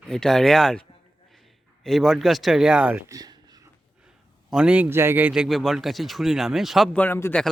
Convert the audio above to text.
এটা রেয়ার, এই বটগাছটা রেয়ার। অনেক জায়গায় দেখবে বটগাছে ঝুড়ি নামে, সব আমি তো দেখা।